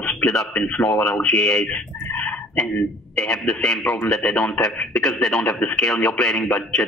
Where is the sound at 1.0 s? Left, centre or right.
Centre.